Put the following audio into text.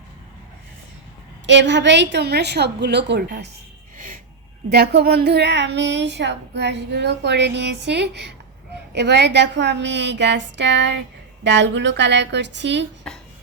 এভাবেই তোমরা সবগুলো করবে। দেখো বন্ধুরা, আমি সব ঘাসগুলো করে নিয়েছি। এবারে দেখো আমি এই গাছটার ডালগুলো কালার করছি।